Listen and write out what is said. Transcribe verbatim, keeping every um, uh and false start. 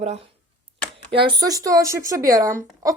Dobra. Ja już coś to się przebieram.